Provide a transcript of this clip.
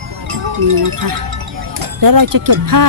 นี่นะคะ แล้วเราจะเก็บภาพ